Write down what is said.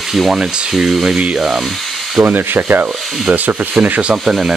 If you wanted to maybe go in there, check out the surface finish or something, and then